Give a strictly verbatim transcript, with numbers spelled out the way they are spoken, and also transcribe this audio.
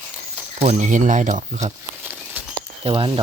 โพ่นนี่เห็นหลายดอกอยู่ครับ แต่ว่าด